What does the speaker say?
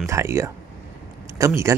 睇嘅。咁而家。